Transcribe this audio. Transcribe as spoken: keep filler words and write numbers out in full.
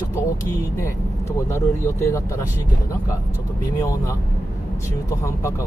ちょっと大きいねとこになる予定だったらしいけど、なんかちょっと微妙な中途半端感。